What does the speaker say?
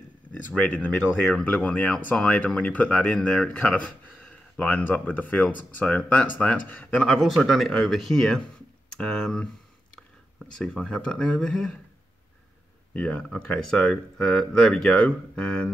It's red in the middle here and blue on the outside, and when you put that in there, it kind of lines up with the fields. So that's that. Then I've also done it over here. Let's see if I have that over here. Yeah, okay, so there we go. And